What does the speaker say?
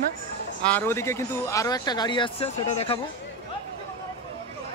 আর ওদিকে কিন্তু আরও একটা গাড়ি আসছে, সেটা দেখাবো।